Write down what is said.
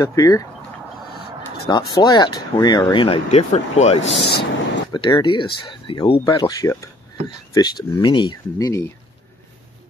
Up here, it's not flat. We are in a different place. But there it is, the old battleship. Fished many, many